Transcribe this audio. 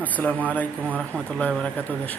আসসালামু আলাইকুম রহমতুল্লাহ বারাকাতু।